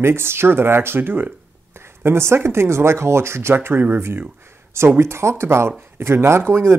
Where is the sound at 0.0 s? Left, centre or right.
Right.